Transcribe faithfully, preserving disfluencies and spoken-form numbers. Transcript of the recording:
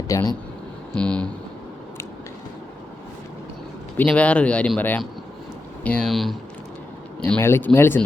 ആണ്. പിന്നെ വേറൊരു കാര്യം പറയാം. മേളിൽ മേളിൽ ചെന്ന്.